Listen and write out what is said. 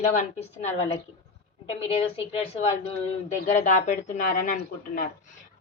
కనిపిస్తున్నారు వాళ్ళకి. అంటే మీరు ఏదో సీక్రెట్స్ వాళ్ళ దగ్గర దాపెడుతున్నారని అనుకుంటున్నారు.